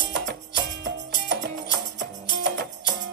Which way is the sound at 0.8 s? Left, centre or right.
Right.